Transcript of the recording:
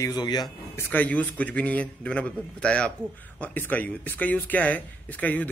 Use हो गया। इसका यूज़ कुछ भी नहीं है जो मैंने बताया आपको। और इसका यूज़ क्या है, इसका यूज़।